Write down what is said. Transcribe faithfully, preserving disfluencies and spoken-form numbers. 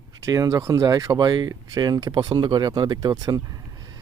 Train যখন যায় সবাই ট্রেনকে পছন্দ করে। আপনারা দেখতে পাচ্ছেন।